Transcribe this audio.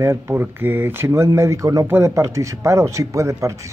Porque si no es médico no puede participar o sí puede participar.